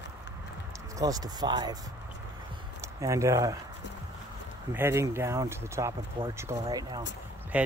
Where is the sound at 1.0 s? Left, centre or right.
Centre.